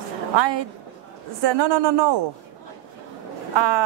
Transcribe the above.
I said, no, no, no, no.